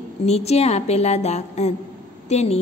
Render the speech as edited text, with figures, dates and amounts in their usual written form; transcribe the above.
નીચે આપેલા તેની.